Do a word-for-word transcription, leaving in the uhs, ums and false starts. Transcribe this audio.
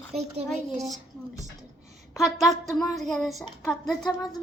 Bekle bekle. Hayır, çıkmamıştı. Patlattım arkadaşlar. Patlatamadım.